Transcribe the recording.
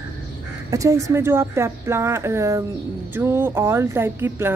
अच्छा, इसमें जो आप जो ऑल टाइप की